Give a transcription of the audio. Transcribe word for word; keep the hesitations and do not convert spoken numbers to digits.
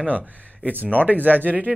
It's not exaggerated.